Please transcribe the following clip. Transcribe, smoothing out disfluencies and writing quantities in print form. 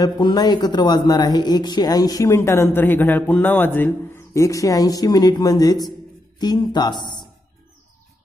पुन्हा एकत्र वाजणार आहे. 180 मिनिटानंतर हे घड्याळ पुन्हा वाजेल. 180 मिनिट म्हणजेच 3 तास.